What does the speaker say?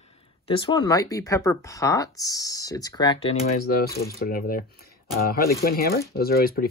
This one might be Pepper Potts. It's cracked anyways, though, so we'll just put it over there. Harley Quinn hammer. Those are always pretty